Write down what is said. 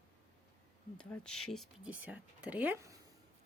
26,53.